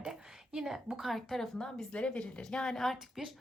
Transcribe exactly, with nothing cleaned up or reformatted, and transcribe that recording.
Yine bu kart tarafından bizlere verilir. Yani artık bir